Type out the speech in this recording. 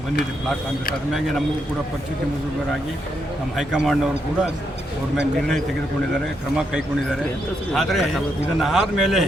ಬಂದಿದೆ ಬ್ಲಾಕ್ ಕಾಂಗ್ರೆಸ್. ಅದ್ರ ಮ್ಯಾಗೆ ನಮಗೂ ಕೂಡ ಪರಿಸ್ಥಿತಿ ಮುಜುಗರಾಗಿ ನಮ್ಮ ಹೈಕಮಾಂಡ್ನವರು ಕೂಡ ಅವ್ರ ಮೇಲೆ ನಿರ್ಣಯ ತೆಗೆದುಕೊಂಡಿದ್ದಾರೆ, ಕ್ರಮ ಕೈಗೊಂಡಿದ್ದಾರೆ. ಆದರೆ ಇದನ್ನು ಆದಮೇಲೆ.